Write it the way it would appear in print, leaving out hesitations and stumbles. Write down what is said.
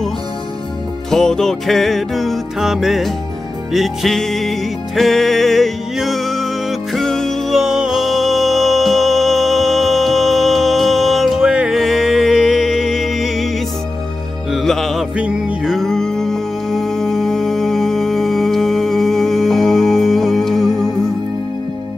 届けるため生きてゆく。 Always loving you.